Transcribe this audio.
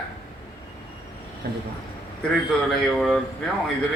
கண்டிப்பாக. திரைத்துறை உலகத்துலையும் இதுலேயும்.